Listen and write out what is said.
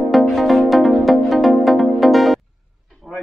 All right.